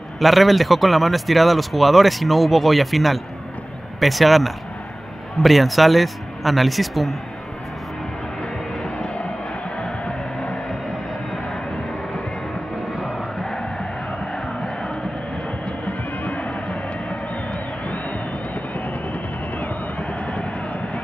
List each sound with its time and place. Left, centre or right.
0.2 s speech: centre
9.0 s music: left
13.0 s music: centre
14.3 s crowd: left
15.8 s music: left
19.1 s music: left